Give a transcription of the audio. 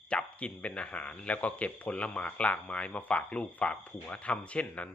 จับกินเป็นอาหาร แล้วก็เก็บผลหมากรากไม้มาฝากลูกฝากผัวทำเช่นนั้น